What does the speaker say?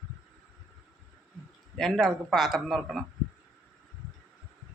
രണ്ടാൾക്ക് പാത്രം തുറക്കണം.